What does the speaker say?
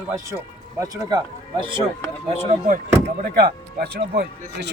2200, 2200 টাকা, 2200, 2290, 90 টাকা, 2290।